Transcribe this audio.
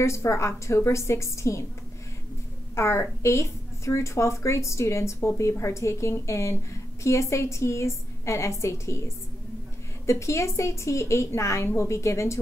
For October 16th, our 8th through 12th grade students will be partaking in PSATs and SATs. The PSAT 8-9 will be given to